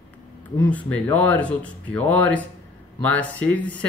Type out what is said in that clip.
Uns melhores, outros piores, mas se eles